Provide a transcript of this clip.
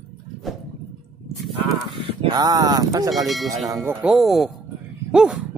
Ah, kan sekaligus nanggok. Tuh.